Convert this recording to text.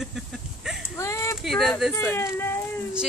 Leave He did this one.